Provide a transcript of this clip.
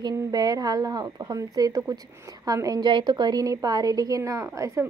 लेकिन बहरहाल हमसे तो कुछ हम एंजॉय तो कर ही नहीं पा रहे, लेकिन ऐसे।